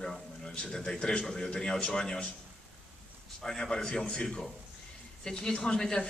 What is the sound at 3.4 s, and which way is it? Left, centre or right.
A man's voice, centre.